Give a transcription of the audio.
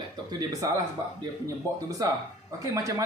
Laptop tu dia besar lah sebab dia punya box tu besar. Okey, macam mana?